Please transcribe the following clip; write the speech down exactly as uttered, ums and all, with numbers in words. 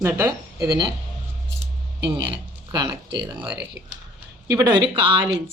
എന്നിട്ട് ഇതിനെ ഇങ്ങനെ കണക്ട് ചെയ്തങ്ങ് വരയ്ക്കും. ഇവിടെ ഒരു കാലിഞ്ച്.